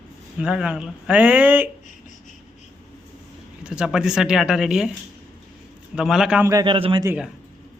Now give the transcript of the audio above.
झालं चांगलं. अरे, इथं चपातीसाठी आटा रेडी आहे. आता मला काम काय करायचं माहिती आहे का?